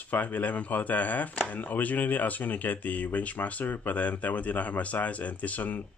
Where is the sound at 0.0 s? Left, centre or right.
Left.